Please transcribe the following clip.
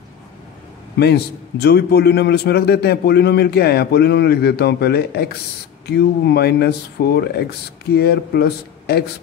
Means जो भी polynomial उसमें रख देते हैं। पोलिनोमियल क्या है, यहाँ पोलिनोमियल लिख देता हूँ पहले, x cube minus 4x square plus x।